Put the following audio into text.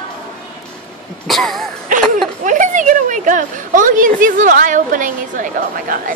When is he going to wake up? Oh, look, you can see his little eye opening. He's like, oh my god.